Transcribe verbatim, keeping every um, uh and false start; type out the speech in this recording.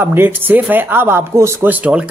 Update safe है, अब आपको उसको इंस्टॉल।